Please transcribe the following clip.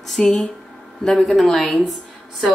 See? Dami ko ng lines. So,